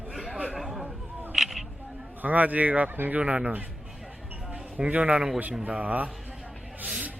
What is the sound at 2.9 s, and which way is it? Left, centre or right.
Speech, right.